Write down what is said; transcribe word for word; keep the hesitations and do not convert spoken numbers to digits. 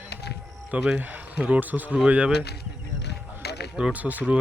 তবে road show শুরু হয়ে যাবে। রোড শো শুরু।